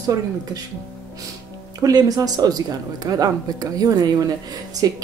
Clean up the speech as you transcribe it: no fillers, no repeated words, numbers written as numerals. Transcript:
Story ነገርሽኝ። ሁሌ የመሳሳው እዚህ ጋር ነው። በቃ በጣም በቃ የሆነ።